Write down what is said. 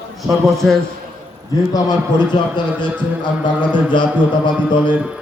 সর্বশেষ, যেহেতু আমার পরিচয় আপনারা দিয়েছেন, আমি বাংলাদেশ জাতীয়তাবাদী দলের।